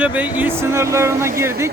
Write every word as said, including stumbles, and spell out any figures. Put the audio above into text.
Bey il sınırlarına girdik.